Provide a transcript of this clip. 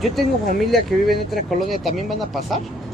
Yo tengo familia que vive en otra colonia, ¿también van a pasar?